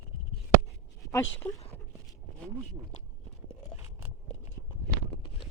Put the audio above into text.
Aşkım. Olmuş mu?